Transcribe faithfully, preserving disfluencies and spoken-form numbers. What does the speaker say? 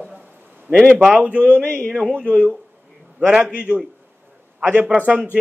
નહીં નહીં, ભાવ જોયો નહીં, એને શું જોયું? ગરાકી જોઈ. આજે પ્રસંગ છે.